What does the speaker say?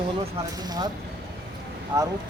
হলো 3.5 হাত। আর।